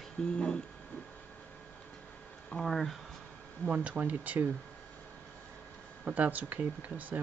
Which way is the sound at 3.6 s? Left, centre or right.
Right.